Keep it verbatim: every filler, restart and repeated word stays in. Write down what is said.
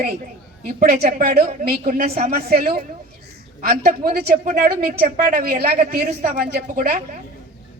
ఇప్పుడే చెప్పాడు మీకున్న సమస్యలు. అంతకుముందు చెప్పున్నాడు, మీకు చెప్పాడు అవి ఎలాగ తీరుస్తామని చెప్పి కూడా.